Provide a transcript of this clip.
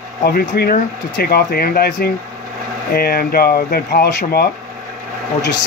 Oven cleaner to take off the anodizing and then polish them up, or just